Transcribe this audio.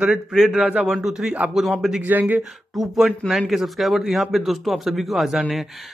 @pradraja123 आपको वहाँ पे दिख जाएंगे। 2.9 के सब्सक्राइबर यहाँ पे दोस्तों आप सभी को आ जाने हैं।